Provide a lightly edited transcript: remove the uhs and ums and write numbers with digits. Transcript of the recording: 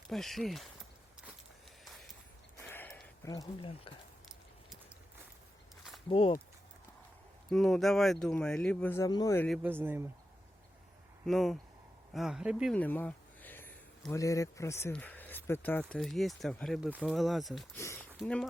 Пошли. Прогулянка. Боб. Ну, давай думай, либо за мною, либо з ними. Ну, а грибів нема. Валерик просив спитати, є там гриби, повилазили. Нема.